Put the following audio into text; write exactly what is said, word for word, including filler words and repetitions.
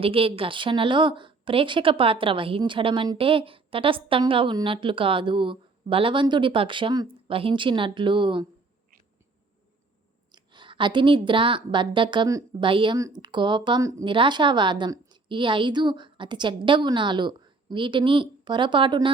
జరిగే ఘర్షణలో ప్రేక్షక పాత్ర వహించడమంటే తటస్థంగా ఉన్నట్లు కాదు, బలవంతుడి పక్షం వహించినట్లు. అతినిద్ర, బద్ధకం, భయం, కోపం, నిరాశావాదం ఈ ఐదు అతి చెడ్డ గుణాలు. వీటిని పొరపాటున.